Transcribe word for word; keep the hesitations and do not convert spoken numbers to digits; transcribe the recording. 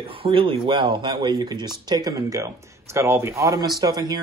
Really well. That way you can just take them and go. It's got all the Automa stuff in here.